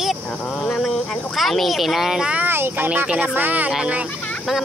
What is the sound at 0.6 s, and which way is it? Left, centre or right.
Speech, centre.